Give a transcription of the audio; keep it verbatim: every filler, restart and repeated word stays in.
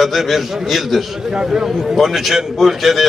Bir ildir. Onun için bu ülkede